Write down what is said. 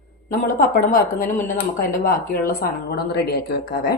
നമ്മൾ പപ്പടം വറുക്കുന്നതിന് മുന്നേ നമുക്ക് അതിന്റെ ബാക്കിയുള്ള സാധനങ്ങളൂടെ ഒന്ന് റെഡിയാക്കി വെക്കാവേ.